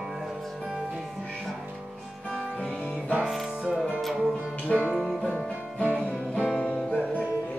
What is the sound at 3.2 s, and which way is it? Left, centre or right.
Music, centre.